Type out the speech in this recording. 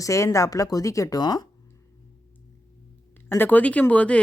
சேர்ந்தாப்புல கொதிக்கட்டும். அந்த கொதிக்கும்போது.